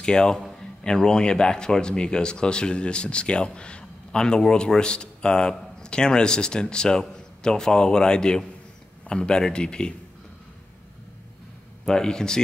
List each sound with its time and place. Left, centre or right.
0.0 s speech: centre
11.8 s speech: centre